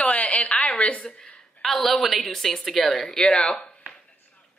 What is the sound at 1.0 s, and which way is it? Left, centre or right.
A woman's voice, centre.